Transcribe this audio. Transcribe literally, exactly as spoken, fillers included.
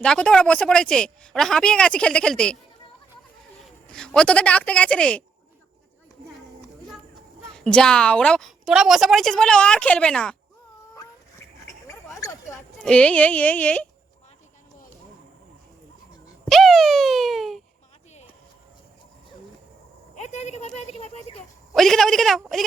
দেখো তো ওরা বসে পড়েছে, ওরা হাঁপিয়ে গেছে খেলতে খেলতে। ও তোদের ডাকতে গেছে রে। যা, ওরা তোরা বসে পড়েছিস বলে ও আর খেলবে না। এই এই এই এই এই। ওইদিকে দাও, ওইদিকে দাও, ওইদিকে।